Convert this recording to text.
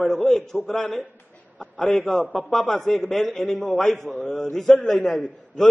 મળ્યો. એક છોકરાને, અરે એક પપ્પા પાસે એક બેન એની વાઈફ રિઝલ્ટ લઈને આવી.